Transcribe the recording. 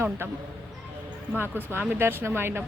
ఉంటాం. మాకు స్వామి దర్శనం అయిన.